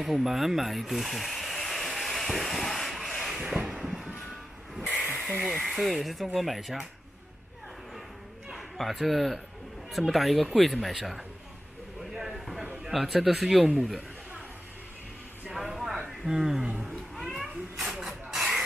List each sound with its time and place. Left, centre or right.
0.0 s a sound: centre
3.8 s music: centre
5.7 s speech: centre
8.5 s speech: centre
12.1 s a sound: centre
12.8 s speech: centre
15.5 s a sound: centre
16.3 s a man's voice: centre
16.6 s cat: right
17.1 s cat: centre